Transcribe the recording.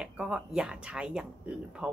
ก็อย่าใช้อย่างอื่นเพราะ